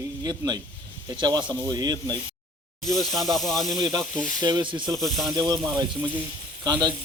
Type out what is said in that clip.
येत नाही, याच्या वासामुळे हे येत नाही. दिवस कांदा आपण आळणीमध्ये टाकतो त्यावेळेस ही सल्फर कांद्यावर मारायची, म्हणजे कांदा.